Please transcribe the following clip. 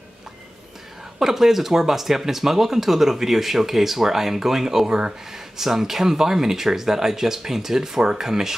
What up, players? It's Warboss Tampines Mug. Welcome to a little video showcase where I am going over some Kemvar miniatures that I just painted for a commission.